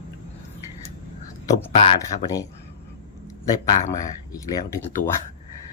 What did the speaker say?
ต้มปลานะครับวันนี้ ได้ปลามาอีกแล้วหนึ่งตัว